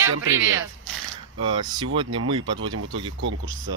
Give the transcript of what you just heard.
Всем привет! Сегодня мы подводим итоги конкурса.